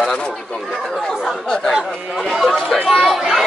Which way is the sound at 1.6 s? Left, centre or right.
Centre.